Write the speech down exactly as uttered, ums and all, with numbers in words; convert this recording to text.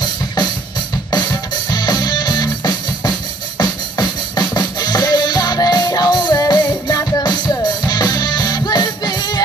You say your mama ain't home, that ain't my concern. Play the